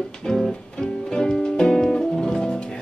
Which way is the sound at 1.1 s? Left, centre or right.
Centre.